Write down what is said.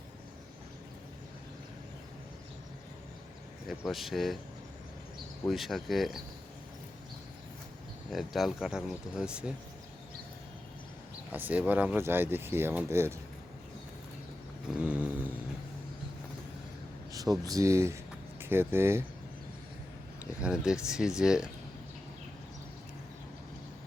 এপাশে পুঁই শাকে ডাল কাটার মতো হয়েছে। আচ্ছা, এবার আমরা যাই দেখি আমাদের সবজি খেতে। এখানে দেখছি যে।